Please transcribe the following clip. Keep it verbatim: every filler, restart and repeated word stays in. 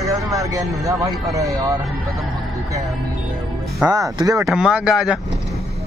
मैं गैल नहीं जा भाई। अरे यार हम पे तो बहुत दुख है, हम हुए हुए। हाँ तुझे बैठा आगे आजा।